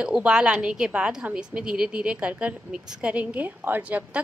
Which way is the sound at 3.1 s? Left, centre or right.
Right.